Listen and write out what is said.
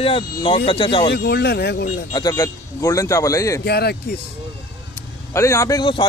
या नौ कच्चा चावल? ये गोल्डन है, गोल्डन। अच्छा, गोल्डन चावल है ये। 11-21। अरे यहाँ पे वो।